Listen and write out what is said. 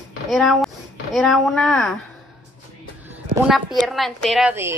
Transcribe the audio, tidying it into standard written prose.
Era una pierna entera de.